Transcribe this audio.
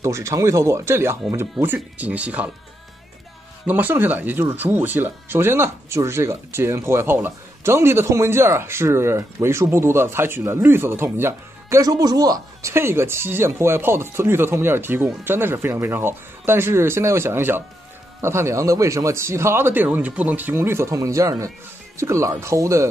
都是常规操作，这里啊我们就不去进行细看了。那么剩下的也就是主武器了。首先呢，就是这个 GN 破坏炮了。整体的透明件啊是为数不多的采取了绿色的透明件。该说不说啊，这个七剑破坏炮的绿色透明件提供真的是非常非常好。但是现在又想一想，那他娘的，为什么其他的电容你就不能提供绿色透明件呢？这个懒偷的。